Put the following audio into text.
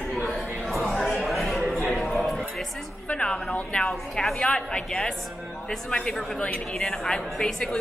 This is phenomenal. Now, caveat, I guess, this is my favorite pavilion to eat in. I basically